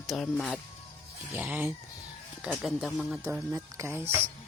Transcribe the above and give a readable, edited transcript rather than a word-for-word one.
Doormat. Ayan. Gagandang mga doormat, guys.